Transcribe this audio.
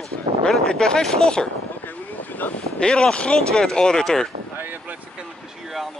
Ik ben geen vlogger. Oké, hoe noemt u dat? Eerder een grondwet-auditor. Hij blijft er kennelijk plezier aan.